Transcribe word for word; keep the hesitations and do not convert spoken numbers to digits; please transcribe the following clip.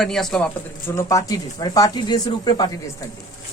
নিয়ে আসলাম আপনাদের জন্য পার্টি ড্রেস, মানে পার্টি ড্রেসের উপরে পার্টি ড্রেস থাকবে।